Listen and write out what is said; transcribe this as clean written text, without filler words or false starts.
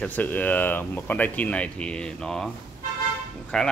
Thật sự một con Daikin này thì nó cũng khá là.